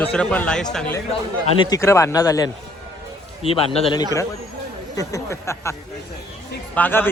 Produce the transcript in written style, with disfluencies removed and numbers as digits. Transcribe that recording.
दुसरं पण लाईफ चांगले आणि तिकडं भांडणं झाले, ही भांडणं झाले इकडं. बागा.